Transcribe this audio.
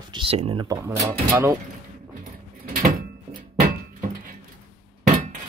Just sitting in the bottom of the panel.